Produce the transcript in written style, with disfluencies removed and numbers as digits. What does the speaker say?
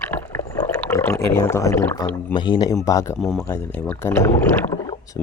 Itong area na to, idol, pag mahina yung baga mo, mga idol, ay wag ka na.